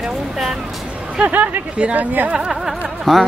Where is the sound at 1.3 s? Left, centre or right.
Right.